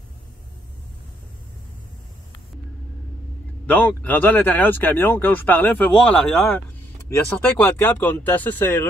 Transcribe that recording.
Donc, rendu à l'intérieur du camion, comme je vous parlais, vous pouvez voir à l'arrière, il y a certains quad cabs qu'on est assez serrés.